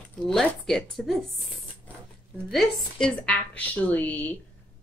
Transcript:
Let's get to this. This is actually